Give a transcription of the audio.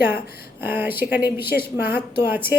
সেখানে বিশেষ মাহাত্ম্য আছে।